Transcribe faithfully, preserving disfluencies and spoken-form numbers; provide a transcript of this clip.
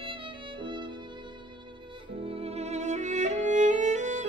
(no speech)